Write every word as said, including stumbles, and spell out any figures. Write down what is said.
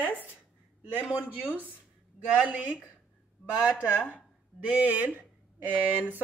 Lemon juice, garlic, butter, dill, and